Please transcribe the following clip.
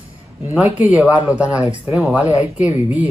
No hay que llevarlo tan al extremo, ¿vale? Hay que vivir.